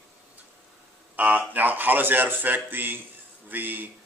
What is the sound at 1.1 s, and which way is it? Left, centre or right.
A man's voice, centre.